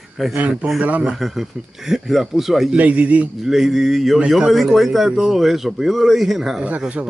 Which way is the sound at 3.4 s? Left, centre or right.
Centre.